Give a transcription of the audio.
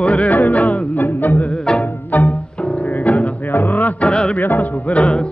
Fernández, qué ganas de arrastrarme hasta sus brazos.